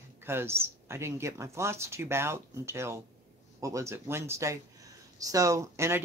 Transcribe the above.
because I didn't get my Flosstube out until, what was it, Wednesday? So, and I